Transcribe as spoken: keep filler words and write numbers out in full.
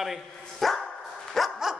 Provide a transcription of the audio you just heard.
Ari.